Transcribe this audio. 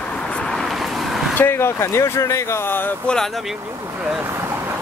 这个肯定是那个波兰的名主持人。